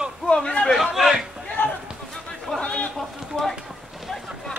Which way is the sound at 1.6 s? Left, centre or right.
Left.